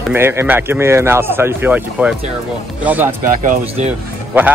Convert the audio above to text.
Hey Matt, give me an analysis how you feel like you played. Terrible. But I'll bounce back, I always do. What